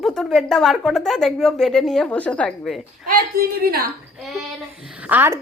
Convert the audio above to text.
পুতুর বেডটা বার করে দে, দেখবি ও বেডে নিয়ে বসে থাকবে। তুই নিবি না। আর।